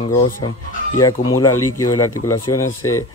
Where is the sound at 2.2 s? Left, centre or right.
Left.